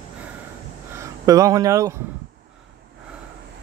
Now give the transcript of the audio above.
北方环家路。